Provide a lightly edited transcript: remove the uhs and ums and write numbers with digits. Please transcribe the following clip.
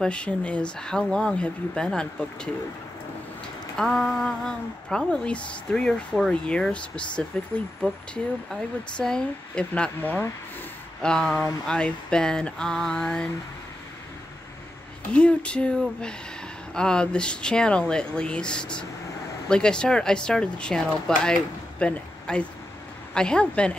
Question is, how long have you been on BookTube? Probably at least 3 or 4 years, specifically BookTube, I would say, if not more. I've been on YouTube, this channel at least. Like I started the channel, but I have been